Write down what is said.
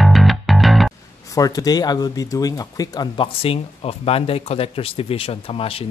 For today, I will be doing a quick unboxing of Bandai Collector's Division Tamashii